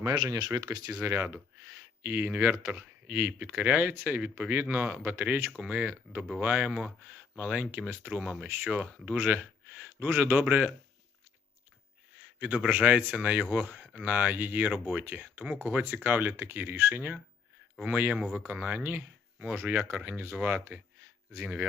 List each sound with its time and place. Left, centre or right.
0.0 s speech: right
12.1 s speech: right